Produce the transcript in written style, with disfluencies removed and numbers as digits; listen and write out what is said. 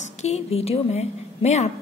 की वीडियो में मैं आपको।